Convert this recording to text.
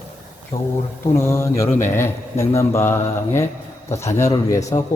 겨울 또는 여름에 냉난방의 단열을 위해서 꼭.